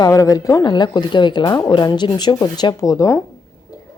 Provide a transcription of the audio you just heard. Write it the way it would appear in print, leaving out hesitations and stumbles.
ஆகிற வரைக்கும் நல்லா கொதிக்க வைக்கலாம். ஒரு 5 நிமிஷம் கொதிச்சா போதும்.